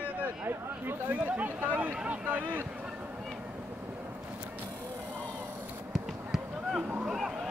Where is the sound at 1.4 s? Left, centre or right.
Right.